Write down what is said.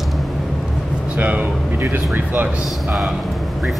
So we do this reflux.